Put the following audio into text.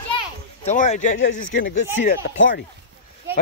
Don't worry, JJ's just getting a good seat at the party.